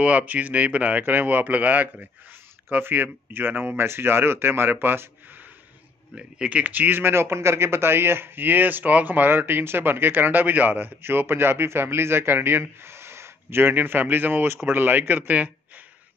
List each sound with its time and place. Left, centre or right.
0.0 s speech: right
6.1 s speech: centre
6.6 s speech: right